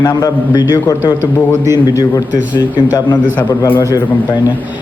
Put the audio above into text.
আমরা ভিডিও করতে করতে বহুদিন ভিডিও করতেছি, কিন্তু আপনাদের সাপোর্ট ভালোবাসা এরকম পাই না।